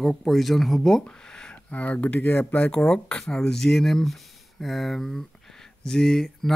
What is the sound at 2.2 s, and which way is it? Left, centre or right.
Speech, left.